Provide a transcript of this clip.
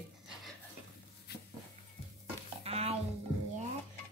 Air.